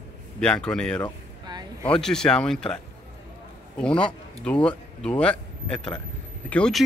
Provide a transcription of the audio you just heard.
Bianco-nero. Vai. Oggi siamo in tre. 1, 2, 2 e 3. E che oggi?